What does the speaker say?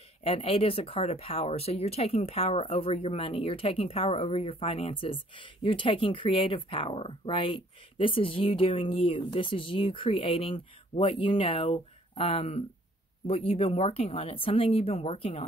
And 8 is a card of power. So you're taking power over your money. You're taking power over your finances. You're taking creative power, right? This is you doing you. This is you creating what you know, what you've been working on. It's something you've been working on.